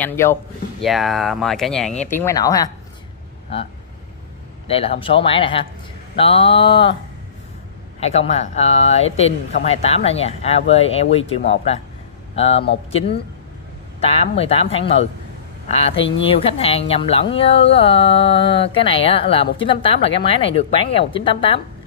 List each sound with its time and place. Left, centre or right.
0.0 s speech: centre
4.6 s speech: left
8.0 s speech: left
13.9 s speech: left